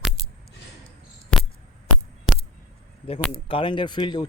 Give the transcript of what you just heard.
দেখুন কারেন্টের ফিল্ড।